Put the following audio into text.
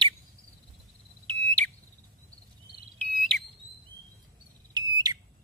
(no speech)